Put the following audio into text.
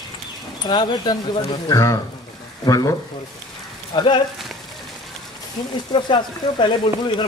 खराब है, टर्न के बाद। हाँ, वन मोर। अगर तुम इस तरफ से आ सकते हो, पहले बुलबुल इधर।